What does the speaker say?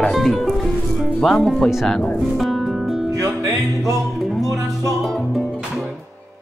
Ti. Vamos, paisano. Yo tengo un corazón.